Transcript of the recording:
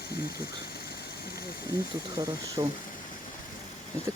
Им тут хорошо. Это